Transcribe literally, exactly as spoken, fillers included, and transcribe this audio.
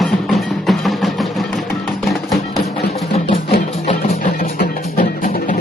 (no speech)